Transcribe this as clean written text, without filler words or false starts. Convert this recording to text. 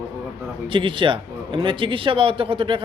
আপনারা কইবা। চিকিৎসা, এমনি চিকিৎসা বাবদে কত টাকা?